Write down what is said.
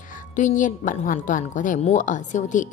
Tuy nhiên, bạn hoàn toàn có thể mua ở siêu thị.